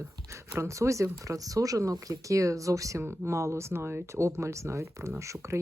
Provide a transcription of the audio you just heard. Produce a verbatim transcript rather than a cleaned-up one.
Французів, француженок, які зовсім мало знають, обмаль знають про нашу країну.